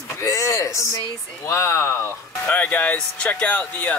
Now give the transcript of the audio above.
This. Amazing. Wow. All right, guys, check out the